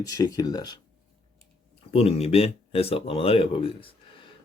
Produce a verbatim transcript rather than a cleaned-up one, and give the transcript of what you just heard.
Şekiller. Bunun gibi hesaplamalar yapabiliriz.